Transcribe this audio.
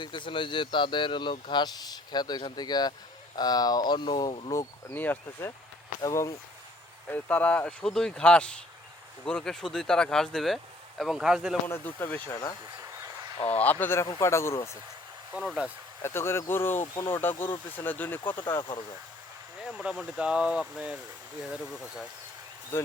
দেখতেছেন ওই যে তাদের হলো ঘাস ক্ষেত, ওইখান থেকে অন্য লোক নিয়ে আসতেছে এবং তারা শুধুই ঘাস, গরুকে শুধুই তারা ঘাস দেবে এবং ঘাস দিলে মনে হয় দুধটা বেশি হয় না? ও, আপনাদের এখন কয়টা গরু আছে? 15টা আছে। এত করে গরু, 15টা গরুর পিছনে দৈনিক কত টাকা খরচ হয়? মোটামুটি তাও আপনার 2000 উপরে খরচ হয়।